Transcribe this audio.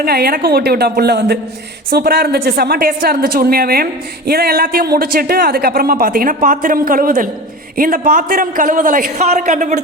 எனக்கும் ஊட்டி விட்டான் புள்ள வந்து. சூப்பராக இருந்துச்சு, செம்ம டேஸ்ட்டாக இருந்துச்சு உண்மையாகவே. இதை எல்லாத்தையும் முடிச்சுட்டு அதுக்கப்புறமா பார்த்தீங்கன்னா பாத்திரம் கழுவுதல். இந்த பாத்திரம் கழுவுதலை யார் கண்டுபிடிச்ச?